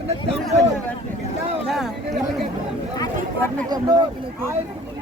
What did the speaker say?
250 ரூபா கிலோ.